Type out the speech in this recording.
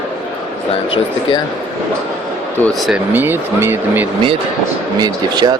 Знаємо, що це таке. Тут все мід, мід, мід, мід, мід дівчат.